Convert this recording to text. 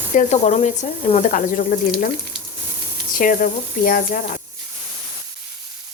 তেল তো গরম হয়েছে, এর মধ্যে কালো জিরোগুলো দিয়ে দিলাম। ছেড়ে দেবো পেঁয়াজ আর আলু।